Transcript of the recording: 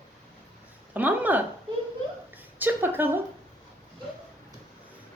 Tamam mı? Çık bakalım.